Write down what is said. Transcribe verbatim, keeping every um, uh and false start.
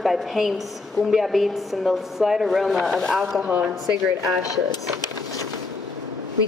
By paints, cumbia beats, and the slight aroma of alcohol and cigarette ashes. We